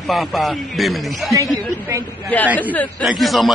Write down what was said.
55 Bimini. Thank you. Thank you. Yeah, Thank you. Thank you so much.